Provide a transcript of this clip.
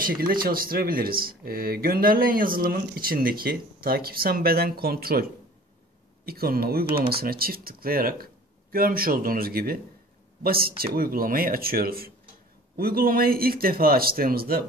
Şekilde çalıştırabiliriz. Gönderilen yazılımın içindeki Takipsan Beden Kontrol ikonuna uygulamasına çift tıklayarak görmüş olduğunuz gibi basitçe uygulamayı açıyoruz. Uygulamayı ilk defa açtığımızda